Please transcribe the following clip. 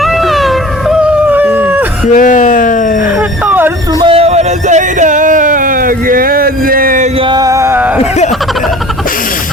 আমার সময় আমার চাই না গেছে গা।